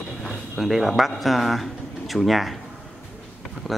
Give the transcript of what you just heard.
Vâng, đây là bác chủ nhà. Bác.